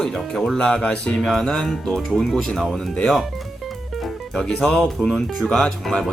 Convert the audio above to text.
이렇게 올라가시면은 또 좋은 곳이 나오는데요. 여기서 보는 view가 정말